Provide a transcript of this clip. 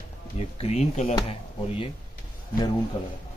ये green colour है और ये मैरून कलर है।